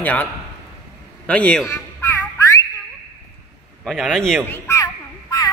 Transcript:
Nhỏ nói nhiều. Nhỏ nhỏ nói nhiều.